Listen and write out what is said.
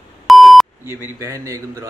ये मेरी बहन ने एकदम।